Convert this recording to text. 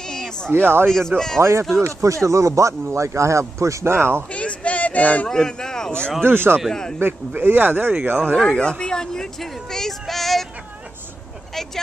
Yeah, all you have to do is push the little button like I have pushed now. Peace, baby. And do something. Yeah, there you go. There you go. Be on YouTube. Peace, babe. Hey,